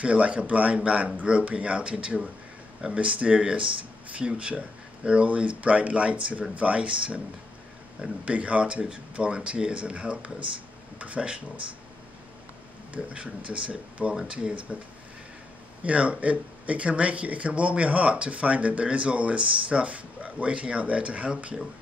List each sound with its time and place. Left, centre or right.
0.0 s speech: right
12.9 s speech: right
15.8 s speech: right